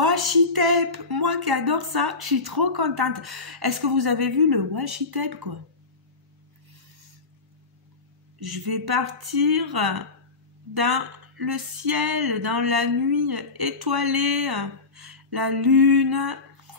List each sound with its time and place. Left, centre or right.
0.0 s speech: right
8.4 s speech: right